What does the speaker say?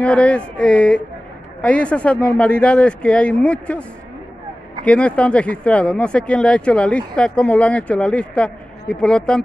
Señores, hay esas anormalidades que hay muchos que no están registrados. No sé quién le ha hecho la lista, cómo lo han hecho la lista, y por lo tanto.